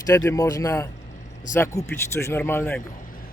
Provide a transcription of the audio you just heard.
Wtedy można zakupić coś normalnego.